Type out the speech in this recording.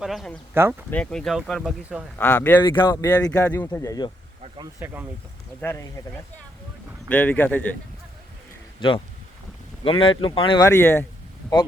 ઉપર હશે ને? કામ? 2 વીઘા ઉપર બગીચો હે. હા, 2 વીઘા, 2 વીઘા જેવું થઈ જાય જો. આ કમસે કમ ઈ તો વધારે છે કદાચ. 2 વીઘા થઈ જાય. જો ગમે એટલું પાણી વારીએ. પગ.